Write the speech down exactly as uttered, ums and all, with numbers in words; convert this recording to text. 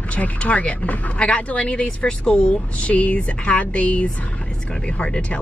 Check your Target. I got Delaney these for school. She's had these, it's gonna be hard to tell.